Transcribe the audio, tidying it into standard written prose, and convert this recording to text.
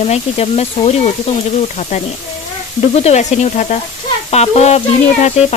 है कि जब मैं सो रही होती तो मुझे कोई उठाता नहीं है। डुगू तो वैसे नहीं उठाता, पापा भी नहीं उठाते।